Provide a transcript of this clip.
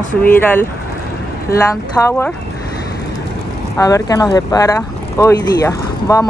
Subir al Land Tower a ver qué nos depara hoy día. Vamos.